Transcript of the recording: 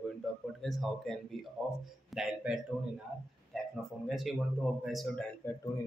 Going to talk about guys how can we off dial pad tone in our Tecno phone. Guys, you want to off guys your dial pad tone in